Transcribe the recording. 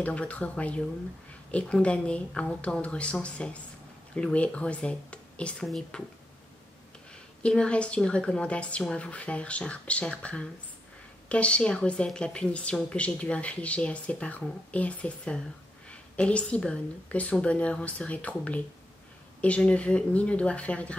Dans votre royaume est condamnée à entendre sans cesse louer Rosette et son époux. Il me reste une recommandation à vous faire, cher, cher prince. Cachez à Rosette la punition que j'ai dû infliger à ses parents et à ses sœurs. Elle est si bonne que son bonheur en serait troublé, et je ne veux ni ne dois faire.